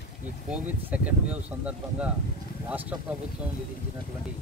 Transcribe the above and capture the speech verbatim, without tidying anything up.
ఈ Covid second wave సందర్భంగా రాష్ట్ర ప్రభుత్వం విధించినటువంటి.